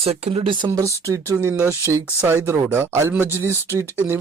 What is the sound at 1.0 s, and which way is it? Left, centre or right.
Speech, right.